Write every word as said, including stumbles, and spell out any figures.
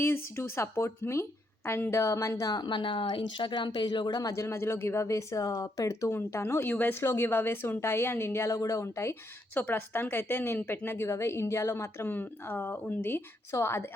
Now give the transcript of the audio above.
Please do support me. And మన మన Instagram పేజ్లో కూడా మధ్యలో మధ్యలో గివ్ అవేస్ పెడుతూ ఉంటాను. యూఎస్లో గివ్ అవేస్ ఉంటాయి అండ్ ఇండియాలో కూడా ఉంటాయి. సో ప్రస్తుతానికైతే నేను పెట్టిన గివ్ అవే ఇండియాలో మాత్రం ఉంది. సో అది.